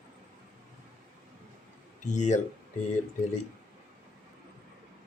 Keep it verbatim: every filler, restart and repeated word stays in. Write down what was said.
T E L T tele.